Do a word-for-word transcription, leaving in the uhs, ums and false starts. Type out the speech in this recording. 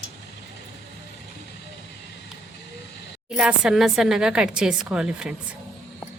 ఇలా సన్న సన్నగా కట్ చేసుకోవాలి ఫ్రెండ్స్.